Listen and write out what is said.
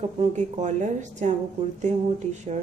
कपड़ों के कॉलर, चाहे वो कुर्ते हों, टी शर्ट।